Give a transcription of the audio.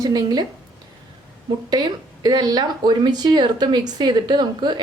വെച്ചിട്ടുണ്ടെങ്കിൽ മുട്ടയും ഇതെല്ലാം ഒരുമിച്ച് ചേർത്ത് മിക്സ് ചെയ്തിട്ട് നമുക്ക്